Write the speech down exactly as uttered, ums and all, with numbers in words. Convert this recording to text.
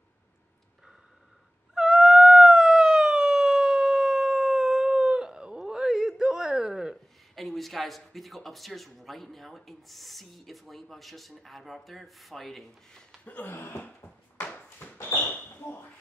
What are you doing? Anyways, guys, we have to go upstairs right now and see if LankyBox Justin and Adam are up there fighting. Ugh. Fuck.